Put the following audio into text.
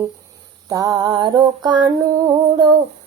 તારો કાનુડો.